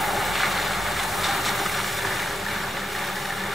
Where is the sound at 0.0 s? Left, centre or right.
Centre.